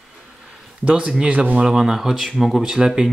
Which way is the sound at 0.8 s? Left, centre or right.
Right.